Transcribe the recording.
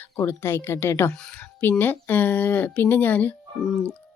കൊടുത്തയക്കട്ടെ കേട്ടോ. പിന്നെ ഞാൻ.